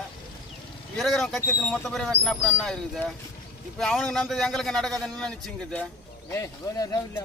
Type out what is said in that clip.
இருக்கிறவன் கத்தி மொத்த பேர் வெட்டினா அப்புறம் என்ன இருக்குது? இப்போ அவனுக்கு நடந்தது எங்களுக்கு நடக்காதுன்னு நினச்சிங்குது.